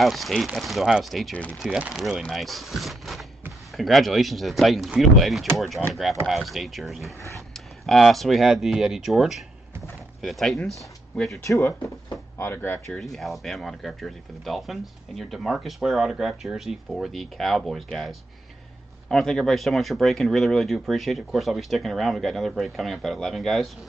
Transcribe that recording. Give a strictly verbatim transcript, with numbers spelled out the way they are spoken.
State. That's his Ohio State jersey, too. That's really nice. Congratulations to the Titans. Beautiful Eddie George autograph Ohio State jersey. Uh, so we had the Eddie George for the Titans. We had your Tua autograph jersey, Alabama autograph jersey for the Dolphins, and your DeMarcus Ware autograph jersey for the Cowboys, guys. I wanna thank everybody so much for breaking. Really, really do appreciate it. Of course, I'll be sticking around. We've got another break coming up at eleven, guys.